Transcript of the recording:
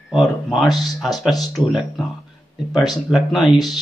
Or Mars aspects to Lagna. The person Lagna is